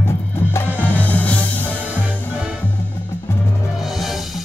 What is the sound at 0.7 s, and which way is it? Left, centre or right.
Music, right.